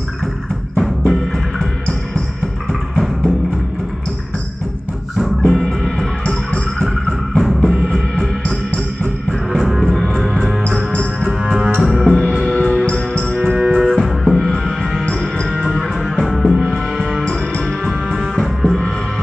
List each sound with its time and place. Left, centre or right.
0.7 s drum: centre
5.5 s music: centre
8.5 s music: centre
9.7 s music: centre
10.9 s music: left
11.8 s music: centre
12.6 s music: left
13.5 s music: right
13.8 s music: centre
18.3 s music: centre